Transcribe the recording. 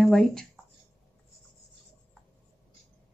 White.